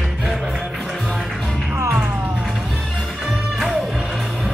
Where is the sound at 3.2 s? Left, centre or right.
Centre.